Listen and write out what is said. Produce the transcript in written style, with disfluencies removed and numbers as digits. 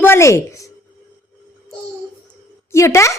বলে? কি ওটা?